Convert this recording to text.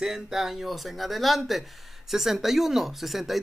60 años en adelante. 61, 62.